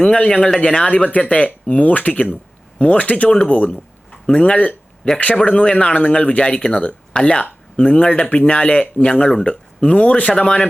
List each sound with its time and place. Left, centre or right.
0.0 s speech: left
2.7 s speech: left
9.0 s speech: left